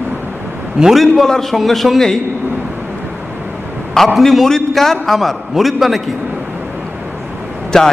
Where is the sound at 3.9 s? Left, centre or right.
Centre.